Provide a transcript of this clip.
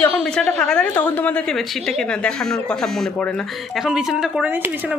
যখন বিছানাটা ফাঁকা থাকে তখন তোমাদেরকে বেডশিটটা কেনা দেখানোর কথা মনে পড়ে না। এখন বিছানাটা করে নিয়েছি, বিছানা।